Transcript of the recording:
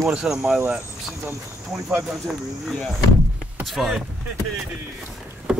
You want to sit on my lap since I'm 25 pounds heavier than you. Yeah. It's fine.